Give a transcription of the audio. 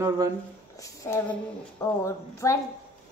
और 1। 7 और 1।